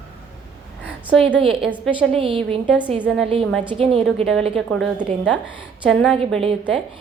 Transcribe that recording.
So ಇದು especially ಈ winter ಸೀಸನಲ್ಲಿ ಈ ಮಜ್ಜಿಗೆ ನೀರು ಗಿಡಗಳಿಗೆ ಕೊಡೋದ್ರಿಂದ ಚೆನ್ನಾಗಿ ಬೆಳೆಯುತ್ತೆ.